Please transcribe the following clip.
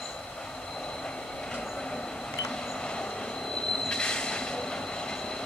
(no speech)